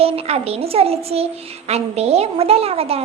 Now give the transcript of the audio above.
அப்படின்னு சொல்லுச்சு. அன்பே, முதலாவதாக.